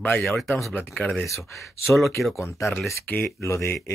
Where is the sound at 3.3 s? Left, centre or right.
Left.